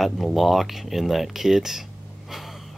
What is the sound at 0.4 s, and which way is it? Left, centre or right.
Speech, centre.